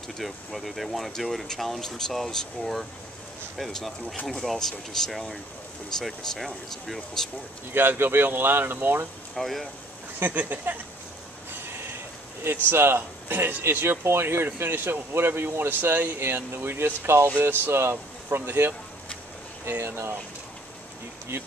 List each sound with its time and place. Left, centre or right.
0.2 s speech: centre
7.7 s speech: right
9.3 s speech: centre
10.1 s speech: right
12.7 s speech: right
19.8 s speech: right